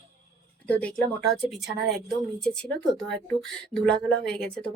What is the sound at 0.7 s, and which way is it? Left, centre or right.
Speech, centre.